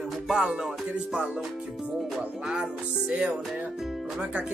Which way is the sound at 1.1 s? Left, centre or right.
Centre.